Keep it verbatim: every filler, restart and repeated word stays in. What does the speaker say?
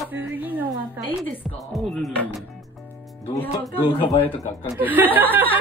次のまた。え、いいですか？お、全然全然。動画動画映えとか関係ない。